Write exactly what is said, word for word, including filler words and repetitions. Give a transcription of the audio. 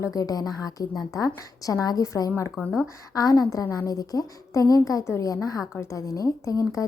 ಆಲೂಗೆಡ್ಡೆಯನ್ನು ಹಾಕಿದ ನಂತರ ಚೆನ್ನಾಗಿ ಫ್ರೈ ಮಾಡಿಕೊಂಡು ಆ ನಂತರ ನಾನು ಇದಕ್ಕೆ ತೆಂಗಿನಕಾಯಿ ತುರಿಯನ್ನು ಹಾಕ್ಕೊಳ್ತಾ ಇದ್ದೀನಿ. ತೆಂಗಿನಕಾಯಿ.